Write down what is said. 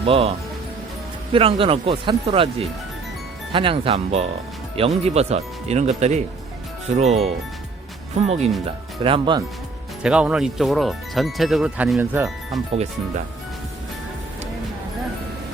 뭐 특별한 건 없고 산도라지, 산양삼, 뭐 영지버섯 이런 것들이 주로 품목입니다. 그래 한번 제가 오늘 이쪽으로 전체적으로 다니면서 한번 보겠습니다.